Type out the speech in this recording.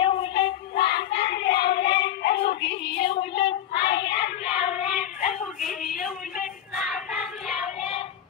ولاد، اهو جه يا ولاد، اهو جه يا ولاد.